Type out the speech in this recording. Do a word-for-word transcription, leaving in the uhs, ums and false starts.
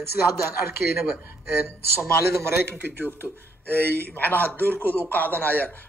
Sida hadda aan arkaynaba, Soomaalida Maraykanka joogto ay macnaha doorkooda u qaadanayaan.